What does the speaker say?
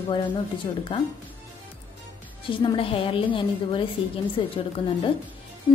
ഇതുപോലെ ഒന്ന് ഒട്ടിച്ചു കൊടുക്കാം. ശേഷം നമ്മുടെ ഹെയറിൽ ഞാൻ ഇതുപോലെ സീക്വൻസ് വെച്ച് കൊടുക്കുന്നുണ്ട്.